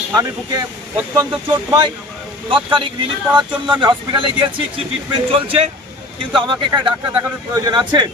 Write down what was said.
আমি বুকে অত্যন্ত চোট পাই, তাৎক্ষণিক রিলিফ করার জন্য আমি হসপিটালে গিয়েছি, ট্রিটমেন্ট চলছে, কিন্তু আমাকে এখানে ডাক্তার দেখানোর প্রয়োজন আছে।